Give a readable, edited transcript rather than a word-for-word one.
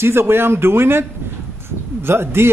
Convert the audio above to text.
See the way I'm doing it? The